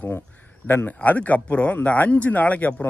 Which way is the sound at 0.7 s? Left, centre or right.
Left.